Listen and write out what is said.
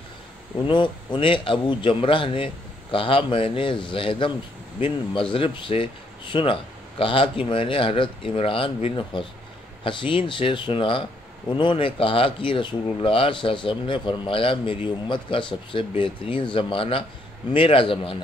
उन्हें अबू जमराह ने कहा, मैंने ज़हदम बिन मज़रिब से सुना, कहा कि मैंने हज़रत इमरान बिन हसीन से सुना, उन्होंने कहा कि रसूलुल्लाह सल्लल्लाहु अलैहि वसल्लम ने फरमाया, मेरी उम्मत का सबसे बेहतरीन ज़माना मेरा ज़माना।